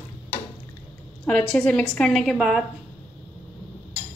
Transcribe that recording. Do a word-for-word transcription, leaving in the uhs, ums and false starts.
और अच्छे से मिक्स करने के बाद।